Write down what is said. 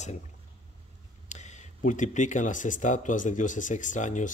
Multiplican las estatuas de dioses extraños.